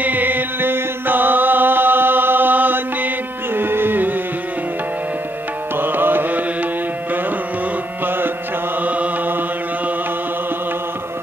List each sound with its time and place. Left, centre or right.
0.0 s chant: right
3.5 s music: right
5.8 s carnatic music: right
8.0 s carnatic music: right
8.8 s chant: right